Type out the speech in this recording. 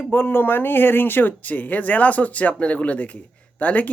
বললো মানে হের হিংসে হচ্ছে, হে জেলাস হচ্ছে আপনার এগুলো দেখে। তাহলে কি?